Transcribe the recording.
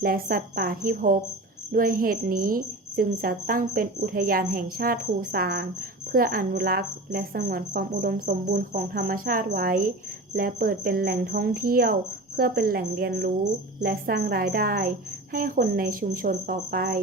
และสัตว์ป่าที่พบ ด้วยเหตุนี้จึงจัดตั้งเป็นอุทยานแห่งชาติภูซาง เพื่ออนุรักษ์และสงวนความอุดมสมบูรณ์ของธรรมชาติไว้ และเปิดเป็นแหล่งท่องเที่ยว เพื่อเป็นแหล่งเรียนรู้และสร้างรายได้ให้คนในชุมชนต่อไป